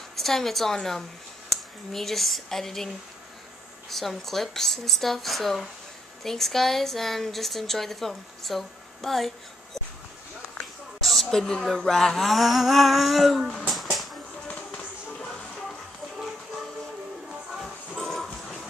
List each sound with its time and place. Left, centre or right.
0.1 s a woman's voice: centre
3.9 s speech: centre
10.6 s speech: centre
13.7 s music: centre
14.5 s tap: centre
17.5 s music: centre